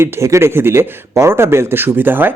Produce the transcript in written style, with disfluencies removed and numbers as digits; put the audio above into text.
ঢেকে রেখে দিলে পরোটা বেলতে সুবিধা হয়।